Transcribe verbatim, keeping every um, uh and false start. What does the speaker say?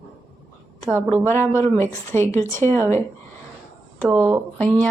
તો આપણું બરાબર મિક્સ થઈ ગયું છે હવે. તો અહીંયા.